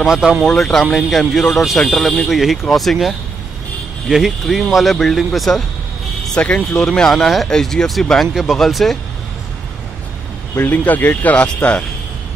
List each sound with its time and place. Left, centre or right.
0.0 s speech: centre
0.6 s speech: centre
6.2 s speech: centre
10.5 s speech: left